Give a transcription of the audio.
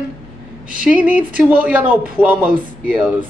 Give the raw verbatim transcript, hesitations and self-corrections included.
She needs to work on her promo skills.